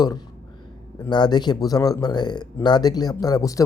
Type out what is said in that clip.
না দেখে বোঝানো, মানে না দেখলে আপনারা বুঝতে।